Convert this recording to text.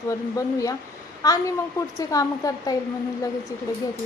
वरून बनवूया आणि मग पुढचे कामं करता येईल म्हणून लगेच इकडे घेतलं.